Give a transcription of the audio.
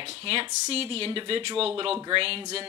I can't see the individual little grains in